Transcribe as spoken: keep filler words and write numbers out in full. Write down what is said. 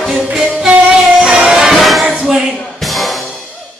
That's way.